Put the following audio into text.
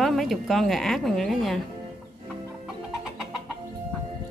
Có mấy chục con gà ác này nha cả nhà.